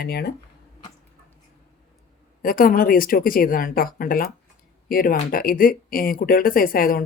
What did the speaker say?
തന്നെയാണ്. ഇതൊക്കെ നമ്മൾ റീസ്റ്റോക്ക് ചെയ്തതാണ് കേട്ടോ. കണ്ടല്ലോ, ഈ ഒരു ഭാഗം കേട്ടോ. ഇത് കുട്ടികളുടെ സൈസ് ആയതുകൊണ്ട്.